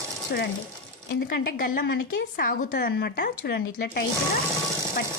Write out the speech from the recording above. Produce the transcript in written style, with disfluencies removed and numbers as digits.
చూడండి, ఎందుకంటే గల్ల మనకి సాగుతుంది అనమాట. చూడండి, ఇట్లా టైట్గా.